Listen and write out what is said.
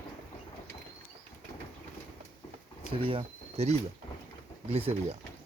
சரியா தெரியுதா? கிளிசரியா.